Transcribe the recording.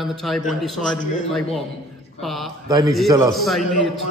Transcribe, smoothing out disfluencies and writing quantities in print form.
The table and deciding what they want, but they need to tell us. They need to